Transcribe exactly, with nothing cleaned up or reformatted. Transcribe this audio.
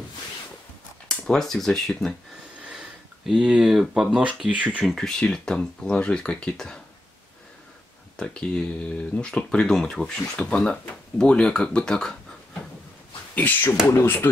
Пластик защитный. И подножки еще что-нибудь усилить, там положить какие-то такие, ну, что-то придумать, в общем, чтобы она более как бы так, еще более устойчивая.